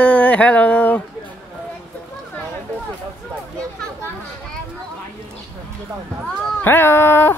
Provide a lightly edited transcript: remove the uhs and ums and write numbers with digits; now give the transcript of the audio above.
Hello。Hello。